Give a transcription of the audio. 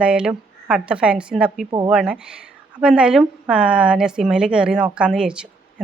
എന്തായാലും അടുത്ത ഫാൻസിയും തപ്പി പോവുകയാണ്. അപ്പോൾ എന്തായാലും നസീമയിൽ കയറി നോക്കാമെന്ന് വിചാരിച്ചു.